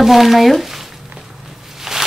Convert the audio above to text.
బాగున్నాయో.